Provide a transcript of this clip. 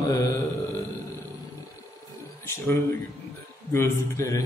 İşte gözlükleri.